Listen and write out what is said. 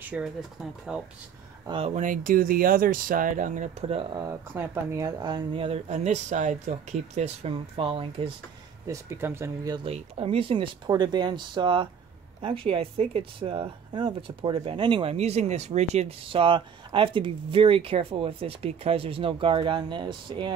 Sure, this clamp helps. When I do the other side, I'm going to put a clamp on this side to keep this from falling, because this becomes unwieldy. I'm using this Portaband saw. Actually, I think it's, I don't know if it's a Portaband. Anyway, I'm using this rigid saw. I have to be very careful with this because there's no guard on this.